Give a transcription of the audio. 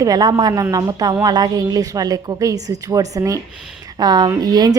ఎలా మనం నమ్ముతామో అలాగే ఇంగ్లీష్ వాళ్ళు ఎక్కువగా ఈ స్విచ్ బోర్డ్స్ని.